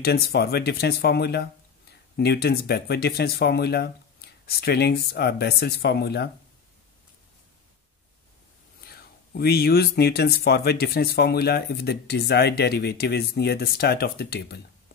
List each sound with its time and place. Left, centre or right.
0.0 s speech: left
8.8 s speech: left